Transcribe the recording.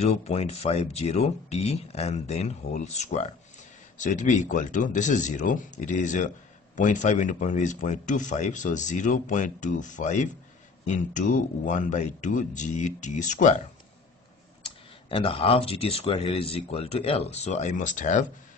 0.50 t and then whole square. So it will be equal to, this is 0, it is 0.5 into 0.5 is 0.25, so 0.25 into 1 by 2 gt square, and the half gt square here is equal to L. So I must have